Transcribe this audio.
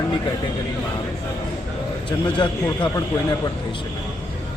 ની કેટેગરીમાં આવે. જન્મજાત ખોડખાપણ કોઈને પણ થઈ શકે.